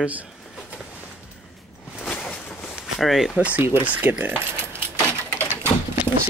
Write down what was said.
All right, let's see what it's giving. Let's